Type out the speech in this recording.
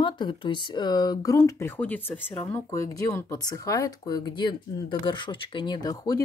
То есть грунт приходится все равно, кое-где он подсыхает, кое-где до горшочка не доходит.